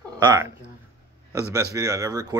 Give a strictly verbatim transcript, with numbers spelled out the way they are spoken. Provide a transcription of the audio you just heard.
All right. That's the best video I've ever recorded.